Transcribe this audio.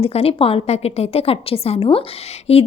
అందుకని పాల ప్యాకెట్ అయితే కట్ చేశాను.